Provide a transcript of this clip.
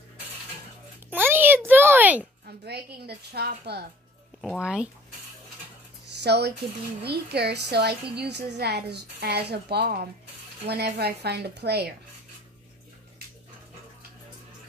What are you doing? I'm breaking the chopper. Why? So it could be weaker, so I could use this as a bomb whenever I find a player.